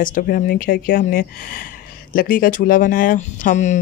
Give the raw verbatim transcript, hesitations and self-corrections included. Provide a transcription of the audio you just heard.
तो फिर हमने क्या किया, हमने लकड़ी का चूल्हा बनाया। हम।